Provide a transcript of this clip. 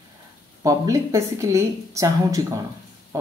Public basically ଚାହୁଁଛି କ'ଣ?